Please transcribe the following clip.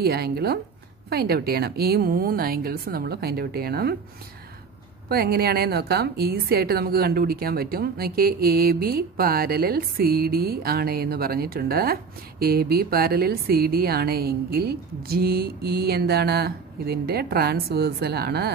ആംഗിളും find out ചെയ്യണം. ഈ മൂന്ന് ആംഗിൾസ് നമ്മൾ ഫൈൻഡ് ഔട്ട് ചെയ്യണം. അപ്പോൾ എങ്ങനെയാണെന്ന് നോക്കാം. ഈസി ആയിട്ട് നമുക്ക് കണ്ടുപിടിക്കാൻ പറ്റും. നോക്കിയേ, AB parallel CD ആണ് എന്ന് പറഞ്ഞിട്ടുണ്ട്. AB parallel CD ആണ് എങ്കിൽ GE എന്താണ്? ഇതിന്റെ ട്രാൻസ്വേഴ്സൽ ആണ്.